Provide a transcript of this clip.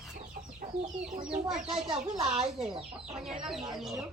มันยังว่าไก่เจ้าคือหลายแท้ มันยังเราเหียนอยู่